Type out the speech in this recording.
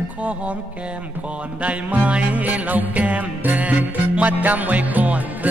ขอหอมแก้มก่อนได้ไหมเราแก้มแดงมาจำไว้ก่อนเธอ